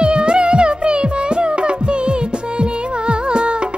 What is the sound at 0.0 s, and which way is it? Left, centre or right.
Music, right.